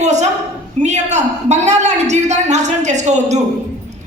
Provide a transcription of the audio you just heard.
కోసం మీ యొక్క బంగారు లాంటి జీవితాన్ని నాశనం చేసుకోవద్దు.